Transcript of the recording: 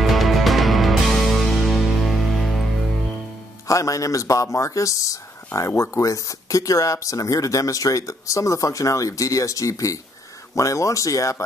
Hi, my name is Bob Marcus. I work with Kick Your Apps, and I'm here to demonstrate some of the functionality of DDSGP. When I launch the app,